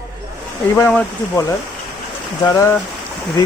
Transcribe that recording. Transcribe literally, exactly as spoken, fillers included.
এইবার আমার কিছু বলার, যারা।